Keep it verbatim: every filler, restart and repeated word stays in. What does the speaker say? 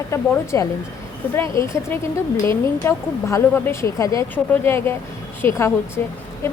একটা বড়ো চ্যালেঞ্জ। সুতরাং এই ক্ষেত্রে কিন্তু ব্লেন্ডিংটাও খুব ভালোভাবে শেখা যায়, ছোটো জায়গায় শেখা হচ্ছে। এবং।